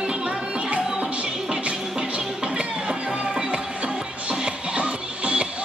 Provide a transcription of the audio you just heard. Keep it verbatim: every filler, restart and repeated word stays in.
Money, ho, chinka, chinka, chinka. Mary was a witch.